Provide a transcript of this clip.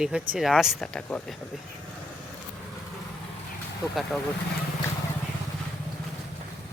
এই হচ্ছে রাস্তাটা কবে হবে থোকা টগর।